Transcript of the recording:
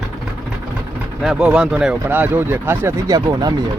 ના, બહુ વાંધો નહીં આવ્યો, પણ આ જોજે ખાસિયા થઈ ગયા બહુ નામી હવે.